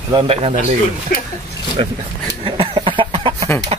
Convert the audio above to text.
Lontek sandale.